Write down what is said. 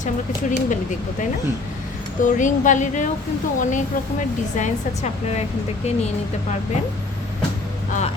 আমরা কিছু রিং বালি দেখবো, তাই না? তো রিং বালিরেও কিন্তু অনেক রকমের ডিজাইনস আছে, আপনারা এখান থেকে নিয়ে নিতে পারবেন।